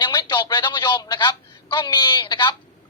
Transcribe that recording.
ยังไม่จบเลยท่านผู้ชมนะครับ ก็มีนะครับ